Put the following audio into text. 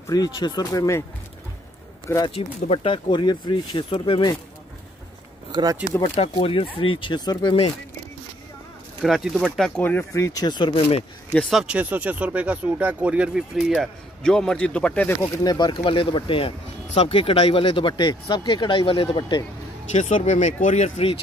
Free 600 रुपये में। कराची दुपट्टा courier free 600 रुपये में। कराची दुपट्टा कोरियर फ्री 600 रुपये में। कराची दुपट्टा कोरियर फ्री 600 रुपये में। ये सब 600-600 रुपये का सूट है, कोरियर भी फ्री है। जो मर्जी। दुपट्टे देखो कितने वर्क वाले दुपट्टे हैं, सबके कढ़ाई वाले दुपट्टे, सबके कढ़ाई वाले दुपट्टे 600 रुपये में, कोरियर फ्री।